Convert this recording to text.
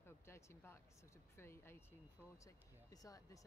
Pub dating back sort of pre-1840. Yeah. This